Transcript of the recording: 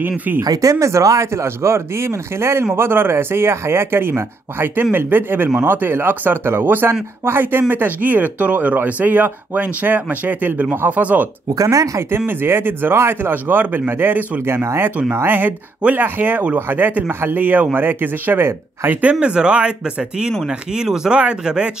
فيه. هيتم زراعة الأشجار دي من خلال المبادرة الرئاسية حياة كريمة، وهيتم البدء بالمناطق الأكثر تلوثا، وهيتم تشجير الطرق الرئيسية وإنشاء مشاتل بالمحافظات، وكمان هيتم زيادة زراعة الأشجار بالمدارس والجامعات والمعاهد والأحياء والوحدات المحلية ومراكز الشباب. هيتم زراعة بساتين ونخيل وزراعة غابات.